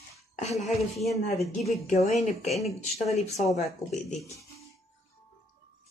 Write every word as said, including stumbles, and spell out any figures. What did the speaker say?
أحلى حاجة فيها انها بتجيب الجوانب كأنك بتشتغلي بصوابعك وبايديكي.